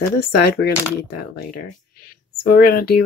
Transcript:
That aside, we're going to need that later. So what we're going to do